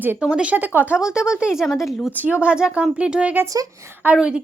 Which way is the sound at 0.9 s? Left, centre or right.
Centre.